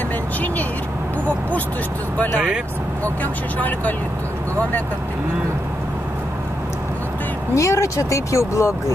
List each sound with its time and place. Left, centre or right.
3.5 s speech: left
7.5 s speech: left